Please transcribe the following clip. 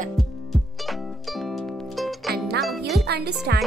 And now you will understand.